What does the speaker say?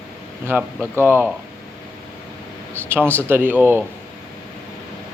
นะครับ แล้วก็ ช่องสเตอริโอ